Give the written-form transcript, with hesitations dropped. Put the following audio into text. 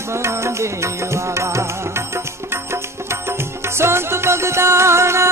બંડેવાળા. Sant Bagdana.